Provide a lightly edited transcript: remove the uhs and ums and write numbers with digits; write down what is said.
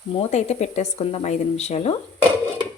మూత అయితే పెట్టేసుకుందాం 5 నిమిషాలు.